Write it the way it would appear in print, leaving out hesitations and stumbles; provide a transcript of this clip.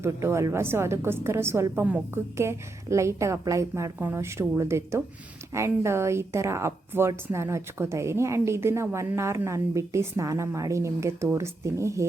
ಬಿಟ್ಟು ಅಲ್ವಾ, ಸೊ ಅದಕ್ಕೋಸ್ಕರ ಸ್ವಲ್ಪ ಮುಖಕ್ಕೆ ಲೈಟಾಗಿ ಅಪ್ಲೈ ಮಾಡ್ಕೊಳೋಷ್ಟು ಉಳಿದಿತ್ತು. ಆ್ಯಂಡ್ ಈ ಥರ ಅಪ್ವರ್ಡ್ಸ್ ನಾನು ಹಚ್ಕೋತಾ ಇದ್ದೀನಿ. ಆ್ಯಂಡ್ ಇದನ್ನು 1 ಅವರ್ ನಾನು ಬಿಟ್ಟು ಸ್ನಾನ ಮಾಡಿ ನಿಮಗೆ ತೋರಿಸ್ತೀನಿ.